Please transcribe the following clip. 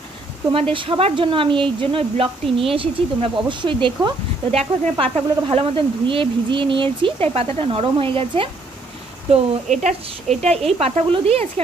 তোমাদের সবার জন্য আমি এই জন্য ব্লগটি নিয়ে এসেছি, তোমরা অবশ্যই দেখো। তো দেখো এখানে পাতাগুলোকে ভালো মতন ধুয়ে ভিজিয়ে নিয়েছি, তাই পাতাটা নরম হয়ে গেছে। তো এটা এই পাতাগুলো দিয়ে আজকে।